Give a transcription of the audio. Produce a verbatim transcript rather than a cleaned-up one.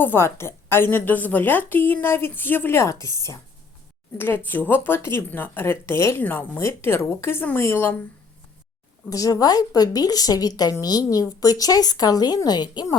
Лікувати, а й не дозволяти їй навіть з'являтися. Для цього потрібно ретельно мити руки з милом. Вживай побільше вітамінів, пий чай з калиною і.